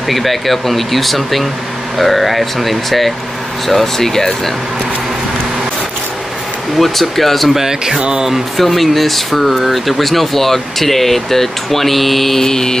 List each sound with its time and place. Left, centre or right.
0.1 s speech: centre
6.8 s speech: centre
7.4 s speech: centre
8.5 s speech: centre
12.4 s mantra: centre